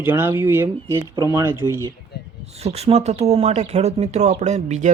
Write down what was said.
જણાવ્યું એમ એ જ પ્રમાણે જોઈએ. સૂક્ષ્મ તત્વો માટે ખેડૂત મિત્રો, આપણે બીજા